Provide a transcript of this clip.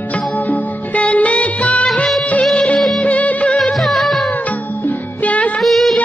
तन का है तीर्थ दूजा, प्यासी।